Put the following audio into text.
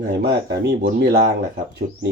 ให้มากก็มีบนมีล่างแหละครับ ชุดนี้